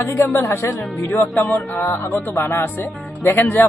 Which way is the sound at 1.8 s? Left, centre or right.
Left.